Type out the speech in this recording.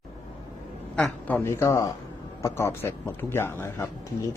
อ่ะ ตอนนี้ก็ประกอบเสร็จหมดทุกอย่างแล้วครับ ทีนี้